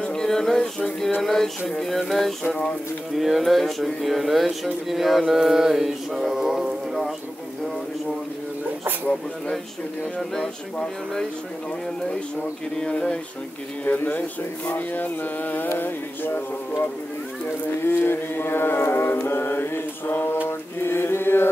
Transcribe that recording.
Κύριε ελέησον, Κύριε ελέησον, Κύριε ελέησον, Κύριε ελέησον, Κύριε ελέησον, Κύριε ελέησον. Κύριε ελέησον, Κύριε ελέησον, Κύριε ελέησον, Κύριε ελέησον, Κύριε ελέησον, Κύριε ελέησον, Κύριε ελέησον, Κύριε ελέησον, Κύριε.